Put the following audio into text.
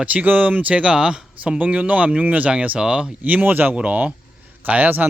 지금 제가 손범규 농업육묘장에서 이모작으로 가야산